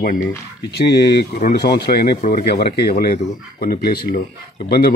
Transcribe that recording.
ఇచ్చిన 2 సంవత్సరాలు అయినా ఇప్పటివరకు ఎవరికీ ఇవ్వలేదు. కొన్ని ప్లేసుల్లో ఇబ్బంది.